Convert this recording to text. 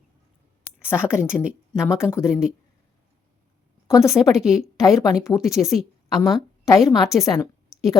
సహకరించింది. నమ్మకం కుదిరింది. కొంతసేపటికి టైర్ పని పూర్తి చేసి, అమ్మా, టైర్ మార్చేశాను. ఇక